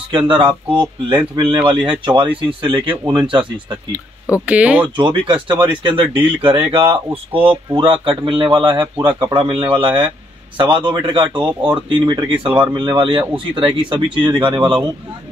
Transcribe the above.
इसके अंदर आपको लेंथ मिलने वाली है 44 इंच से लेके 49 इंच तक की। ओके। तो जो भी कस्टमर इसके अंदर डील करेगा उसको पूरा कट मिलने वाला है, पूरा कपड़ा मिलने वाला है, 2.25 मीटर का टॉप और 3 मीटर की सलवार मिलने वाली है। उसी तरह की सभी चीजें दिखाने वाला हूँ।